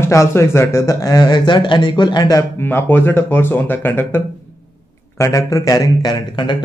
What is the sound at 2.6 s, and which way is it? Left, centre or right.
Speech, left.